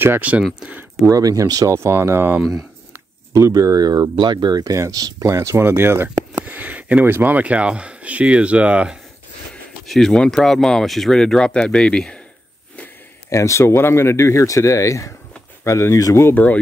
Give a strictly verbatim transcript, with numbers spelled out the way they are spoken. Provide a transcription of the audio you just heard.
Jackson rubbing himself on um, blueberry or blackberry plants, plants, one or the other. Anyways, mama cow, she is, uh, she's one proud mama. She's ready to drop that baby. And so what I'm gonna do here today, rather than use a wheelbarrow,